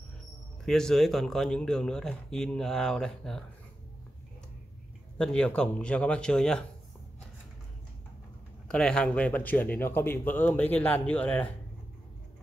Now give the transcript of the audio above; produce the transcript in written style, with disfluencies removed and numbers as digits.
Phía dưới còn có những đường nữa đây, in out đây. Đó. Rất nhiều cổng cho các bác chơi nhá. Cái này hàng về vận chuyển thì nó có bị vỡ mấy cái lan nhựa đây này.